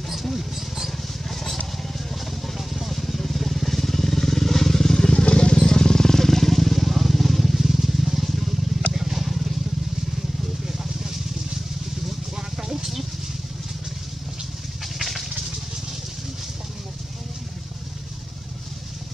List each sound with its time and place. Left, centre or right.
0.1 s vehicle: centre
1.3 s vehicle: centre
5.1 s vehicle: left; by 9.5 s centre
10.7 s vehicle: centre
12.4 s a sound: right
15.0 s a sound: centre